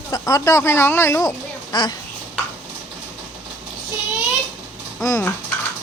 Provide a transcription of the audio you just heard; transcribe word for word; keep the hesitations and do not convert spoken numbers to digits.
ฮอทดอกให้น้องหน่อยลูก อ่ะ ชีส อืม